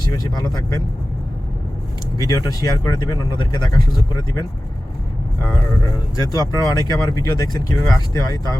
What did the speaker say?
বেশি বেশি ভালো থাকবেন। ভিডিওটা শেয়ার করে দিবেন, অন্যদেরকে দেখার সুযোগ করে দিবেন। আর যেহেতু আপনারা অনেকে আমার ভিডিও দেখছেন কিভাবে আসতে হয়, তা।